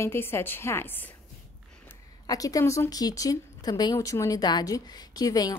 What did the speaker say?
R$ 97. Aqui temos um kit, também última unidade, que vem